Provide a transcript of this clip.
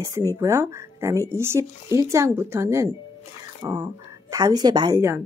말씀이고요. 그 다음에 21장부터는 다윗의 말년,